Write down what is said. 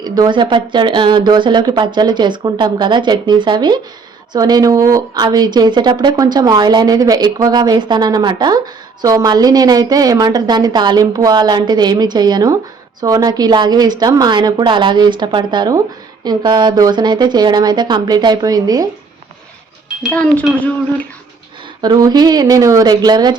దోశ పచ్చడి, దోశలోకి పచ్చళ్ళు చేసుకుంటాం కదా, చట్నీస్ అవి. సో నేను అవి చేసేటప్పుడే కొంచెం ఆయిల్ అనేది ఎక్కువగా వేస్తానన్నమాట. సో మళ్ళీ నేనైతే ఏమంటారు దాన్ని తాలింపు అలాంటిది ఏమీ చెయ్యను. సో నాకు ఇలాగే ఇష్టం, మా ఆయన కూడా అలాగే ఇష్టపడతారు. ఇంకా దోశనైతే చేయడం అయితే కంప్లీట్ అయిపోయింది. దాన్ని చూడు చూడు రూహి, నేను రెగ్యులర్గా.